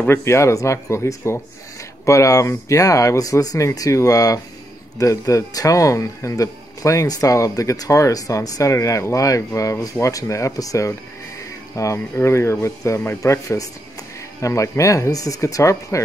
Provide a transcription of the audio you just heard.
Rick Beato's not cool. He's cool. But yeah, I was listening to the tone and the playing style of the guitarist on Saturday Night Live. I was watching the episode earlier with my breakfast. And I'm like, man, who's this guitar player?